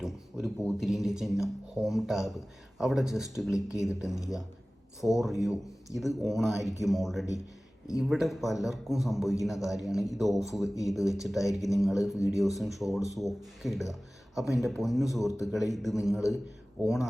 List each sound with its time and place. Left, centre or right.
0.0 s speech: centre